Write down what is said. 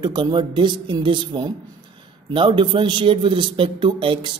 To convert this in this form. Now differentiate with respect to x.